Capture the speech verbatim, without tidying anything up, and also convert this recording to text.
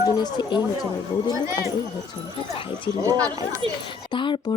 এসেছে। এই হচ্ছে আমার বৌদির লুক আর এই হচ্ছে আমার ভাইজির লুক গাইস। তারপর।